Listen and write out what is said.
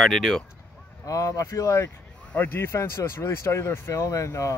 Hard to do. I feel like our defense just really studied their film and